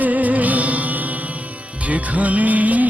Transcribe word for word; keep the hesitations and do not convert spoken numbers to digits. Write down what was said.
যেখানে।